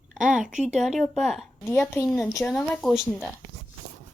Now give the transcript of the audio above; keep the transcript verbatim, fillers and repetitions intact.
아, 귀다리 오빠, 네 앞에 있는 전화 받고 오신다.